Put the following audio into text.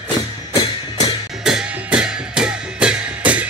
(no speech)